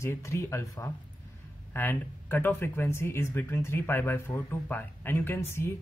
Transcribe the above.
J3 alpha, and cutoff frequency is between 3 pi by 4 to pi, and you can see